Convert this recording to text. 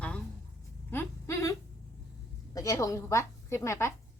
อ้าว ไปแก้ทงอยู่ปะคลิปแม่ปะ